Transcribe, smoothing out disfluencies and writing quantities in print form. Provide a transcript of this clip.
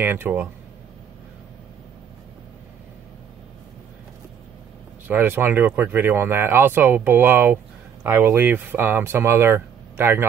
Scantour. So I just want to do a quick video on that. Also below, I will leave some other